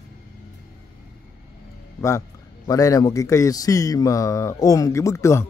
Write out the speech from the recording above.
Vâng, và đây là một cái cây si mà ôm cái bức tường.